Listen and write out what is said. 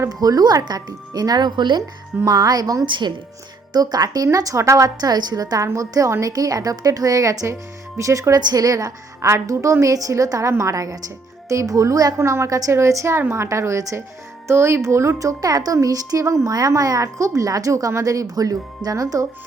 ভোলু আর কাটি, এনারা হলেন মা এবং ছেলে। তো কাটির না 6টা বাচ্চা হয়েছিল, তার মধ্যে অনেকেই অ্যাডপ্টেড হয়ে গেছে, বিশেষ করে ছেলেরা, আর দুটো মেয়ে ছিল, তারা মারা গেছে। তো এই ভোলু এখন আমার কাছে রয়েছে আর মাটা রয়েছে। তো এই ভোলুর চোখটা এত মিষ্টি এবং মায়া মায়া আর খুব লাজুক আমাদের এই ভোলু, জানো তো।